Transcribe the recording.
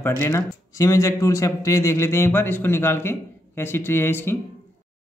पढ़ लेना। Semen Jack tool से आप ट्रे देख लेते हैं एक बार, इसको निकाल के कैसी ट्रे है इसकी।